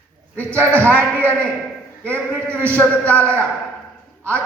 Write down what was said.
Richard handy అనే Cambridge విశ్వవిద్యాలయ.